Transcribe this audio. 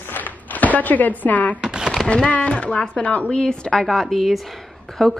Such a good snack. And then last but not least, I got these